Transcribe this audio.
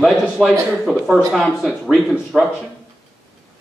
Legislature for the first time since Reconstruction.